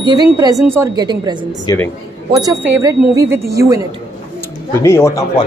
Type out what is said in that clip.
Giving presents or getting presents? Giving. What's your favorite movie with you in it? With me, oh, tough one.